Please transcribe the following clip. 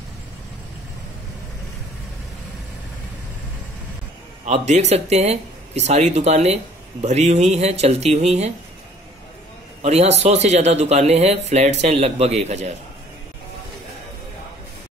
आप देख सकते हैं कि सारी दुकानें भरी हुई हैं, चलती हुई हैं और यहाँ 100 से ज़्यादा दुकानें हैं, फ्लैट्स हैं लगभग 1000।